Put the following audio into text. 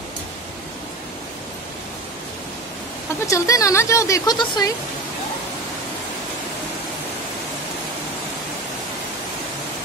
अब चलते ना ना जाओ, देखो तो सही।